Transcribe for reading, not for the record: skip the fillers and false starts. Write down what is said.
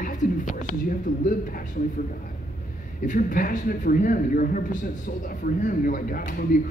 Have to do first is you have to live passionately for God. If you're passionate for Him and you're 100% sold out for Him and you're like, God, I'm going to be a